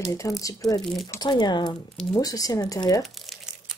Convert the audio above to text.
Elle a été un petit peu abîmée. Pourtant, il y a une mousse aussi à l'intérieur.